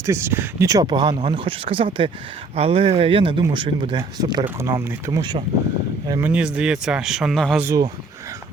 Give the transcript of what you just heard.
Тисяч. Нічого поганого не хочу сказати, але я не думаю, що він буде суперекономний, тому що мені здається, що на газу.